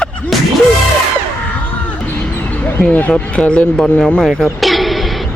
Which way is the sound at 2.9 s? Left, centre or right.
Left.